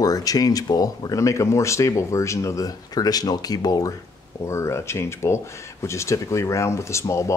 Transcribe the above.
Or a change bowl. We're going to make a more stable version of the traditional key bowl or change bowl, which is typically round with a small ball.